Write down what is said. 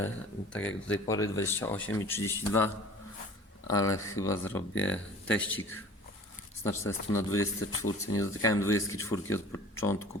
Tak jak do tej pory 28 i 32, ale chyba zrobię teścik snatch testu na 24. Nie dotykałem 24 od początku.